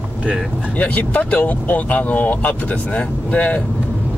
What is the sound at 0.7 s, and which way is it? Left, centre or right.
Speech, left.